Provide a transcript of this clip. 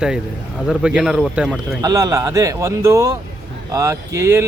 ಇದೆ, ಅದರ ಬಗ್ಗೆ ಏನಾದ್ರು ಒತ್ತಾಯ ಮಾಡ್ತಾರೆ? ಅಲ್ಲ ಅಲ್ಲ, ಅದೇ ಒಂದು KL.